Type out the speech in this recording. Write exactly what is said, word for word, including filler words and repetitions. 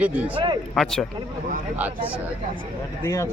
দিয়েছে। আচ্ছা। আচ্ছা।